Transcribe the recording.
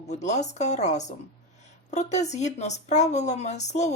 "Будь ласка" разом. Проте, згідно з правилами, слово